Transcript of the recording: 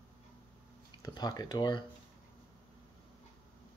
The pocket door.